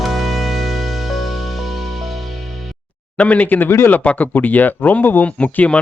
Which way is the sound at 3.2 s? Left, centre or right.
Left.